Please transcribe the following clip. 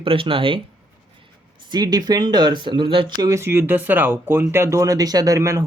प्रश्न आहे, C defenders 2024 युद्ध सराव कोणत्या दोन देशादरम्यान?